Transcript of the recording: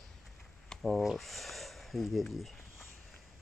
और ये जी।